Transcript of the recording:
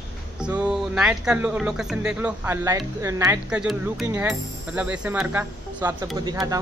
सो night का location देख लो और नाइट का जो लुकिंग है मतलब SMR का, सो आप सबको दिखाता हूँ।